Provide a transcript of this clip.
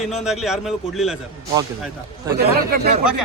ಇನ್ನೊಂದಾಗ್ಲಿ ಯಾರ ಮೇಲೂ ಕೊಡ್ಲಿಲ್ಲ ಸರ್. ಓಕೆ. ಆಯ್ತಾ?